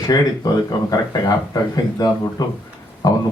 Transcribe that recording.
Shade ಇತ್ತು, ಅದಕ್ಕೆ ಅವನು ಕರೆಕ್ಟಾಗಿ ಆಪ್ಟಾಗಿ ಇದ್ದ ಅಂದ್ಬಿಟ್ಟು ಅವನು.